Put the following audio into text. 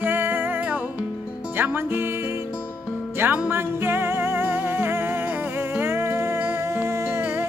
Yow jàmmangi jàmmange.